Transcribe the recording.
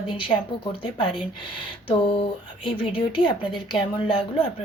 দিন শ্যাম্পু করতে পারেন। তো এই ভিডিওটি আপনাদের কেমন লাগলো আপনারা